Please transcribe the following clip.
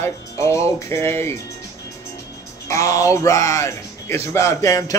Okay. All right. It's about damn time.